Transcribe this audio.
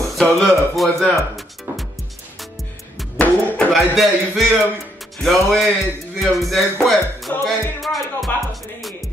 So look, for example, boom, like that, you feel me? Go ahead, you feel me? Next question, okay? So if you get it wrong, you gonna bop us in the head.